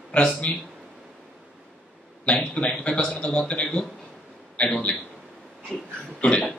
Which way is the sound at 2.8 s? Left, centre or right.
Left.